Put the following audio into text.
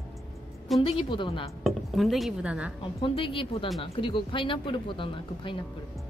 번데기보다 나. 번데기보다 나. 어, 번데기보다 나. 그리고 파인애플보다 나. 그 파인애플.